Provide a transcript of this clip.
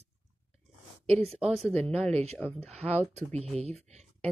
It is also the knowledge of how to behave.